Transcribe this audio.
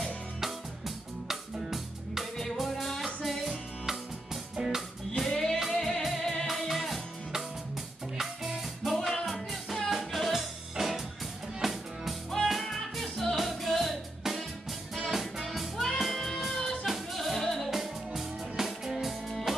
Baby, what I say? Yeah, yeah. Oh, well, I feel so good. Well, I feel so good. Well, so good.